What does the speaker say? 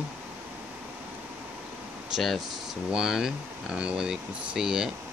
Just one. I don't know whether you can see it.